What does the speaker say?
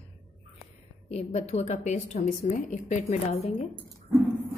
ये बथुए का पेस्ट हम इसमें एक प्लेट में डाल देंगे।